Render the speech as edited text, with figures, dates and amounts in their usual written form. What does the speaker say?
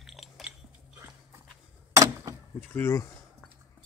Buď v klidu.